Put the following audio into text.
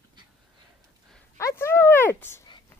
I threw it!